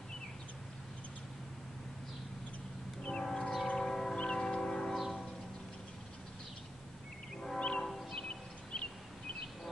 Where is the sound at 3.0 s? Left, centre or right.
Left.